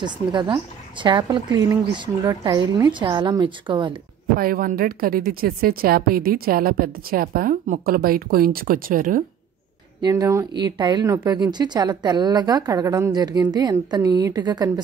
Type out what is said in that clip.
వచ్చేసింది కదా. చేపల క్లీనింగ్ విషయంలో టైల్ని చాలా మెచ్చుకోవాలి. 500 ఖరీదు చేసే చేప ఇది. చాలా పెద్ద చేప, ముక్కలు బయట కోయించుకొచ్చారు. నేను ఈ టైల్ని ఉపయోగించి చాలా తెల్లగా కడగడం జరిగింది. ఎంత నీట్గా కనిపిస్తుంది.